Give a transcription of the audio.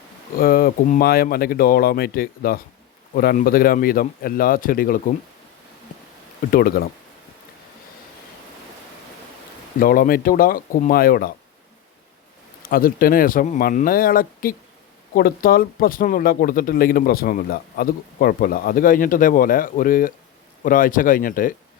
കുമ്മായം അല്ലെങ്കിൽ ഡോളോമൈറ്റ് ഇതാ ഒരു 50 ഗ്രാം വീതം എല്ലാ ചെടികൾക്കും ഇട്ട് കൊടുക്കണം. ഡോളോമൈറ്റ് ഇടാം, കുമ്മായം ഇടാം. അതിട്ടതിന് ശേഷം മണ്ണ് ഇളക്കി കൊടുത്താൽ പ്രശ്നമൊന്നുമില്ല, കൊടുത്തിട്ടില്ലെങ്കിലും പ്രശ്നമൊന്നുമില്ല, അത് കുഴപ്പമില്ല. അത് കഴിഞ്ഞിട്ട് ഇതേപോലെ ഒരാഴ്ച കഴിഞ്ഞിട്ട്.